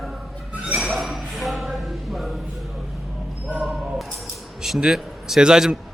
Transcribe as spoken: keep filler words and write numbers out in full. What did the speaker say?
Şimdi Sezai'cim.